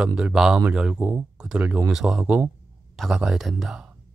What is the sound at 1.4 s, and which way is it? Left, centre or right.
Speech, centre.